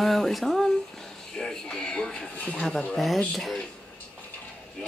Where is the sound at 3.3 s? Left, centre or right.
Centre.